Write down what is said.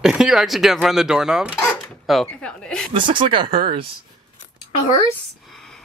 You actually can't find the doorknob? Oh. I found it. This looks like a hearse. A hearse?